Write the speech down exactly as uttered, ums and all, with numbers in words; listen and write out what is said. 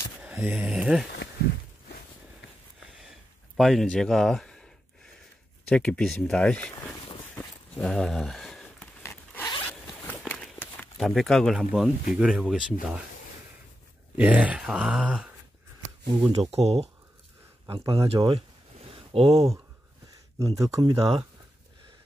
예. 바위는 제가 제끼 빗습니다. 자, 담배깍을 한번 비교를 해 보겠습니다. 예, 아, 물건 좋고 빵빵하죠. 오, 이건 더 큽니다.